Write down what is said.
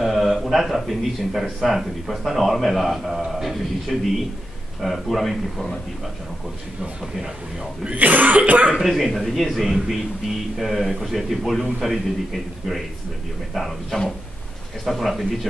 Un'altra appendice interessante di questa norma è la appendice D, puramente informativa, cioè non contiene alcuni obblighi, che presenta degli esempi di cosiddetti voluntary dedicated grades del biometano. Diciamo, è stata un'appendice.